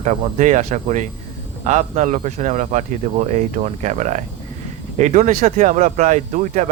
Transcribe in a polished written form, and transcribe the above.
মধ্যেই আশা করি আপনার লোকেশনে আমরা পাঠিয়ে দেবো এই ড্রোন ক্যামেরায়। এই ড্রোনের সাথে আমরা প্রায় দুইটা।